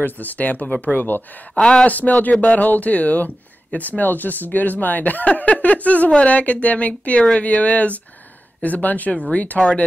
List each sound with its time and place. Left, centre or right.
0.0 s speech: left
1.5 s speech: centre
1.9 s speech: left